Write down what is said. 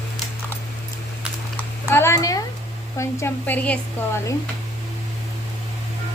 అలానే కొంచెం పెరిగేసుకోవాలి.